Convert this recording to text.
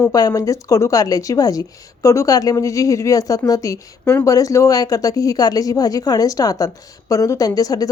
उपाय म्हणजेच कडू कारल्याची भाजी. कडू कारले म्हणजे जी हिरवी असतात ना ती, म्हणून बरेच लोक काय करतात की ही कारल्याची भाजी खाणेच टाळतात, परंतु त्यांच्यासाठी.